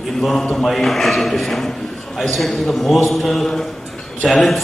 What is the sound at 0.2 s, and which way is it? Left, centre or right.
A man's voice, centre.